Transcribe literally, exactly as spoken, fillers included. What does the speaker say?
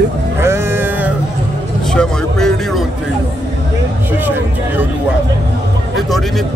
Ẹ́ẹ́, ṣe mọ̀ pé ríro ń tèèyàn, ṣíṣe ti Olúwa, nítorí ní.